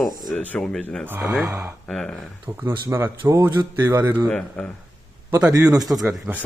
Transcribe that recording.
証明じゃないですかね。徳之島が長寿って言われる、また理由の一つができました。